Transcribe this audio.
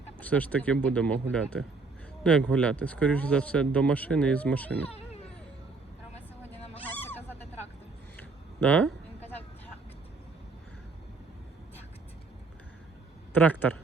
Все ж таки будемо гуляти. Ну як гуляти, скоріш за все, до машини і з машини. Рома сьогодні намагався казати трактор. Да? Він казав тракт. Тракт. Трактор.